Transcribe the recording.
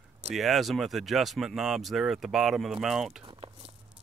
The azimuth adjustment knobs there at the bottom of the mount.